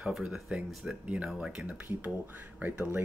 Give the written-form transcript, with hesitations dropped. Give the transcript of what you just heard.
Cover the things that, you know, like in the people, right? The